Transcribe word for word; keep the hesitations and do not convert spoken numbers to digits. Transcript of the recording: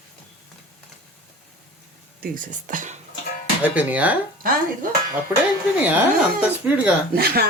తీసేస్తా. అయిపోయినాయా? ఆ, ఇదిగో. అప్పుడే అయిపోయినాయా అంత స్పీడ్గా?